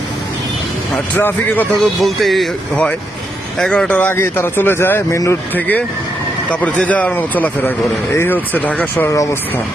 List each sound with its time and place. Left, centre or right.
0.9 s a man's voice: left
1.8 s speech: centre
3.7 s speech: centre
3.9 s speech: left
5.5 s a man's voice: left
9.0 s speech: left